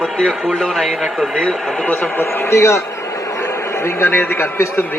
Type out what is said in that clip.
కొద్దిగా cool down అయినట్టుంది, అందుకోసం కొద్దిగా వింగ్ అనేది కనిపిస్తుంది.